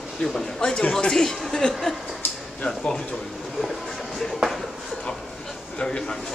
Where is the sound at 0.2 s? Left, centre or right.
Centre.